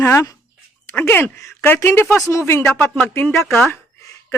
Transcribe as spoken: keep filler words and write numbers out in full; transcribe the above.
Ha? Again, kahit hindi fast moving, dapat magtinda ka.